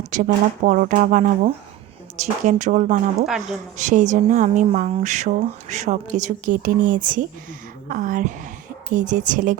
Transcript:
রাত্রেবেলা পরোটা বানাবো, chicken roll বানাবো, সেই জন্য আমি মাংস সব কিছু কেটে নিয়েছি। আর এই যে ছেলে।